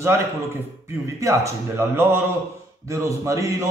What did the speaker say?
Usare quello che più vi piace, dell'alloro, del rosmarino.